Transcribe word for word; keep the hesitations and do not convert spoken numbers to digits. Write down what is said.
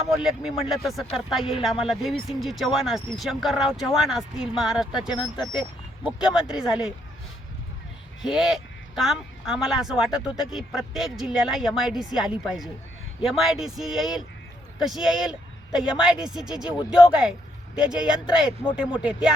नामोल्लेख मी म्हणलं तसं करता येईल आम्हाला. देवीसिंगजी चव्हाण असतील, शंकरराव चव्हाण असतील, महाराष्ट्राचे नंतर ते मुख्यमंत्री झाले. हे काम आम्हाला असं वाटत होतं की प्रत्येक जिल्ह्याला M I D C आली पाहिजे. M I D C येईल, कशी येईल? तर M I D सीचे जे उद्योग आहे, ते जे यंत्र आहेत मोठे मोठे, ते.